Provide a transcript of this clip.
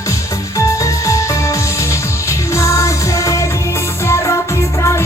Наче вітер роки.